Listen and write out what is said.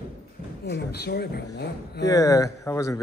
Well, I'm sorry about that. Yeah, I wasn't.